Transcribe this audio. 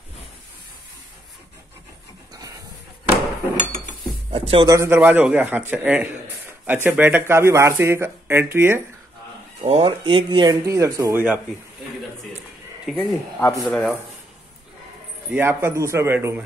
अच्छा, उधर से दरवाजा हो गया। अच्छा, बैठक का भी बाहर से एक एंट्री है और एक ये एंट्री इधर से हो गई आपकी। एक इधर से है। ठीक है जी, आप इधर आ जाओ। ये आपका दूसरा बेडरूम है।